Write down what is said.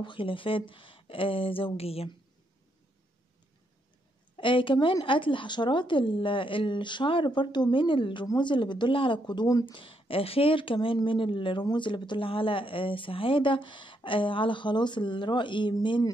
خلافات زوجية. كمان قتل حشرات الشعر برضو من الرموز اللي بتدل على قدوم خير، كمان من الرموز اللي بتدل على سعادة، على خلاص الرائي من.